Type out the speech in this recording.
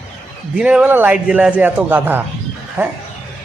দিনের বেলা লাইট জ্বেলে আছে, এত গাধা। হ্যাঁ।